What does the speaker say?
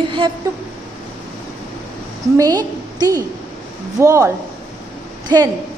You have to make the wall thin.